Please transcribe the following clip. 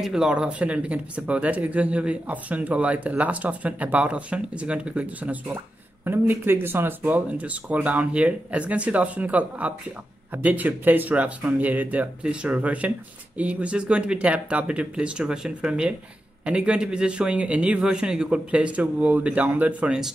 To be a lot of option, and we can be about that. It's going to be option to like the last option, about option, is going to be click this one as well. When I'm going to click this one as well and just scroll down here, as you can see the option called update your Play Store apps from here, the Play Store version. It's just going to be tapped update your Play Store version from here, and it's going to be just showing you a new version of Google Play Store will be downloaded for install.